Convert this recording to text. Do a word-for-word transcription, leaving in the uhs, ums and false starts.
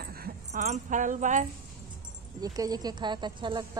आम फरल बा, जेके जेके खाए के अच्छा लगता।